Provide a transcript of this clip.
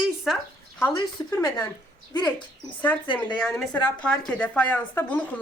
Halıyı süpürmeden direkt sert zeminde, yani mesela parkede, fayansta bunu kullan.